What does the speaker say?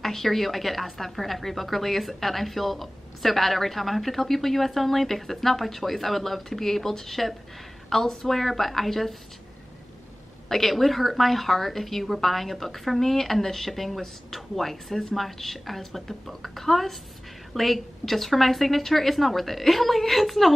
I hear you. I get asked that for every book release, and I feel so bad every time I have to tell people US only because it's not by choice. I would love to be able to ship elsewhere, but I just, like, it would hurt my heart if you were buying a book from me and the shipping was twice as much as what the book costs. Like, just for my signature, it's not worth it. Like, it's not